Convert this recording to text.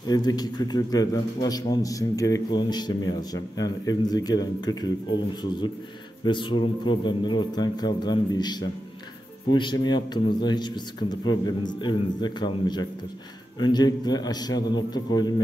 Evdeki kötülüklerden ulaşmanız için gerekli olan işlemi yazacağım. Yani evinize gelen kötülük, olumsuzluk ve sorun problemleri ortadan kaldıran bir işlem. Bu işlemi yaptığımızda hiçbir sıkıntı probleminiz evinizde kalmayacaktır. Öncelikle aşağıda nokta koyduğum